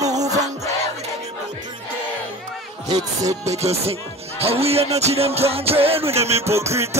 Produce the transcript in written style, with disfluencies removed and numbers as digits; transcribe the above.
Move and Except beg you sing. How we energy them can't drain with them hypocrite.